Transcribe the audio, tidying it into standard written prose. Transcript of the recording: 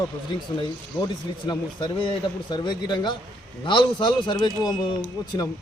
Proceedings ఉన్నాయి, నోటీసులు ఇచ్చినాము. సర్వే అయ్యేటప్పుడు సర్వే గిటంగా 4 సార్లు సర్వేకు వచ్చినాం.